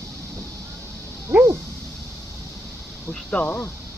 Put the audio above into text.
오! 멋있다.